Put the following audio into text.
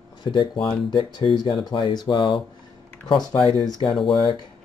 For deck 1, deck 2 is going to play as well. Crossfader is going to work.